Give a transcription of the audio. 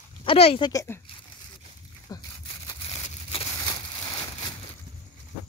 Aduh, sakit.